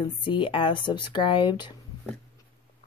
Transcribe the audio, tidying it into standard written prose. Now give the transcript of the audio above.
See as subscribed.